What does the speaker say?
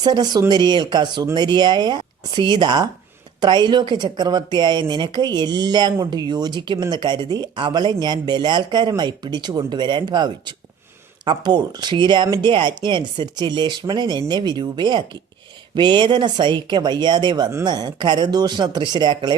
അപ്സരസുന്ദരിയേക്കാൾ സുന്ദരിയായ സീത ത്രൈലോക്യ ചക്രവർത്തിയായ നിനക്ക് എല്ലാം കൊണ്ട് യോജിക്കുമെന്ന് കരുതി അവളെ ഞാൻ ബലാത്കാരമായി പിടിച്ചു കൊണ്ടുവരാൻ ഭാവിച്ചു. അപ്പോൾ ശ്രീരാമന്റെ ആജ്ഞ അനുസരിച്ച് ലക്ഷ്മണൻ എന്നെ വിരൂപയാക്കി. വേദന സഹിക്ക വയ്യാതെ വന്ന് ഖരദൂഷണ തൃശിരാക്കളെ.